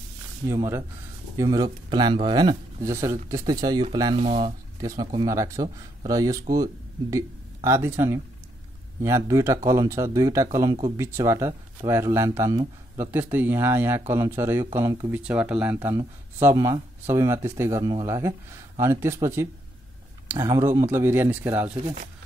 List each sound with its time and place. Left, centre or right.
0.5 s speech: centre; by 4.6 s right
4.8 s speech: centre